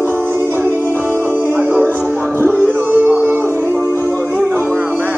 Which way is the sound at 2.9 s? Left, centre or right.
Right.